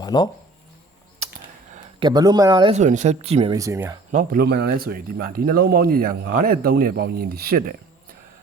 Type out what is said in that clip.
ပါနော်ကဲဘယ်လိုမှန်တာလဲဆိုရင်တစ်ချက်ကြည့်မယ်မိတ်ဆွေများနော်ဘယ်လိုမှန်တာလဲဆိုရင်ဒီမှာဒီနှစ်လုံးပေါင်းခြင်းက5နဲ့3နဲ့ပေါင်းခြင်းဒီ8တယ်။